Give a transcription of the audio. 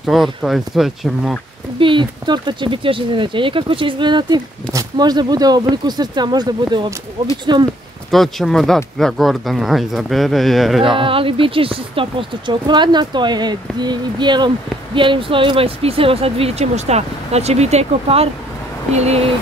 Torta i sve ćemo. Torta će biti još iznenađenje kako će izgledati. Da. Možda bude u obliku srca, možda bude u običnom. To ćemo dati da Gordana izabere jer ja... Ali bit će 100% čokoladna, to je i bijelim slovima ispisano, sad vidjet ćemo šta. Znači biti eko par ili